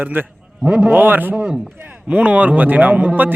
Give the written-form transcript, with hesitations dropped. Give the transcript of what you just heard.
இருந்து ஓவர் 3 ஓவருக்கு பார்த்தீங்கன்னா.